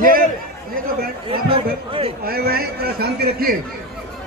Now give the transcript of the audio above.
ये जो आप लोग आए हुए हैं, थोड़ा शांति रखिए।